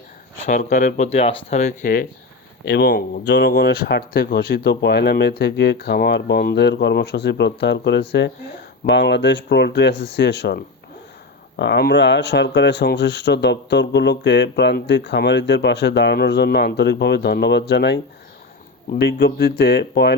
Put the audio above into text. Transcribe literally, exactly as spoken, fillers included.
সরকারের প্রতি আস্থা রেখে এবং জনগণের স্বার্থে ঘোষিত পয়লা মে থেকে খামার বন্ধের কর্মসূচি প্রত্যাহার করেছে বাংলাদেশ পোলট্রি অ্যাসোসিয়েশন। আমরা সরকারের সংশ্লিষ্ট দপ্তরগুলোকে প্রান্তিক খামারিদের পাশে দাঁড়ানোর জন্য আন্তরিকভাবে ধন্যবাদ জানাই। বিজ্ঞপ্তিতে পয়লা।